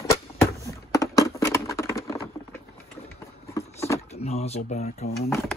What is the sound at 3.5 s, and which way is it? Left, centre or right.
Vehicle, centre.